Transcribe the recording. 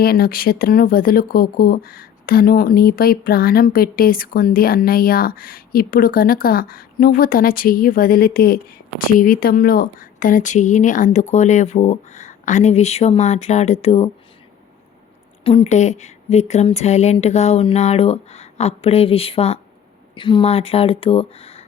నక్షత్రను వదులుకోకు, తను నీపై ప్రాణం పెట్టేసుకుంది అన్నయ్య. ఇప్పుడు కనుక నువ్వు తన చెయ్యి వదిలితే జీవితంలో తన చెయ్యిని అందుకోలేవు అని విశ్వ మాట్లాడుతూ ఉంటే విక్రమ్ సైలెంట్గా ఉన్నాడు. అప్పుడే విశ్వ మాట్లాడుతూ.